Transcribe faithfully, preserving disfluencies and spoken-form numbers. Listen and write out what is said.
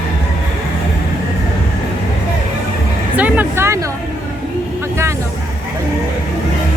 Sir, magkano? Magkano?